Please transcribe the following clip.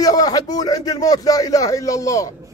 واحد بيقول عند الموت لا إله إلا الله.